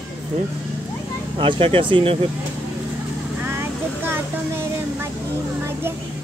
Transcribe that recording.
आज का क्या सीन है फिर? आज का तो मेरे मजे।